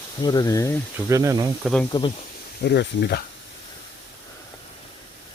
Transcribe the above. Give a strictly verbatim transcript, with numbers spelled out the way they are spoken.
얼음이 주변에는 끄덩끄덩 얼어 있습니다.